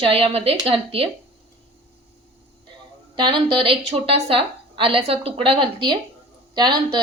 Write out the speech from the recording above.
यामध्ये घालतीये. त्यानंतर एक छोटासा आल्याचा तुकडा घालतीये. त्यानंतर.